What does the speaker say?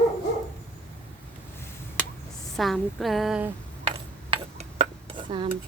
สามเกลอ สาม